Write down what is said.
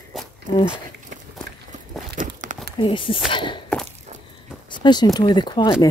It's just, I'm supposed to enjoy the quietness.